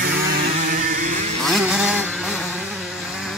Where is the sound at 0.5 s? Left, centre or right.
Right.